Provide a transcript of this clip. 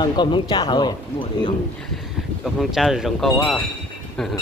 Nkauj Hmoob Tsab hauv, nkauj Hmoob Tsab zoo nkauj.